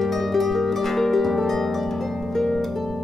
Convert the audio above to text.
(no speech)